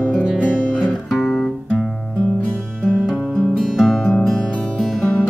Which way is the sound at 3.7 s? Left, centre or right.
Centre.